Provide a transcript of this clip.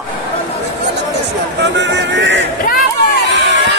Μπράβο!